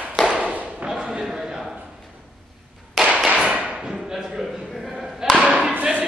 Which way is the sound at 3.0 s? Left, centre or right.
Centre.